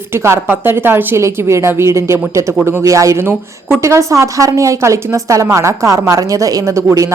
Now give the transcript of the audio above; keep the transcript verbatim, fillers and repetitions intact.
Swift car പത്തടി താഴ്ചയിലേക്ക് വീണ് വീടിന്റെ മുറ്റത്ത് കുടുങ്ങുകയായിരുന്നു. കുട്ടികൾ സാധാരണയായി കളിക്കുന്ന സ്ഥലമാണ് കാർ മറിഞ്ഞത് എന്നതുകൂടി.